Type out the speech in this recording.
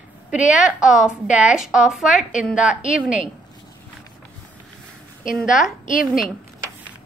Prayer of dash offered in the evening. In the evening.